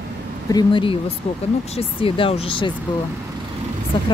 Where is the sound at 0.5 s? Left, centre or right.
Left.